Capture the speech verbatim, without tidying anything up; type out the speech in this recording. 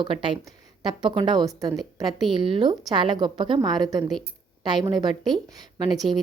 ఒక టైం తప్పకుండా వస్తుంది. ప్రతి ఇల్లు చాలా గొప్పగా మారుతుంది. టైంని బట్టి మన జీవితం.